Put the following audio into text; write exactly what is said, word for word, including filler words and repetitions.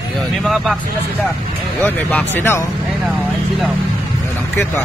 Ayun. May mga vaccine na sila. Ayun, may vaccine na oh. Ayun na, oh, ayun sila. Oh. Ayun, ang cute ah.